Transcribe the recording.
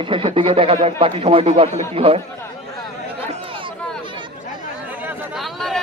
শেষের দিকে দেখা যাক বাকি সময়টুকু আসলে কি হয়।